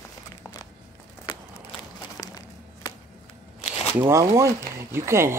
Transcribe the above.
You want one? You can.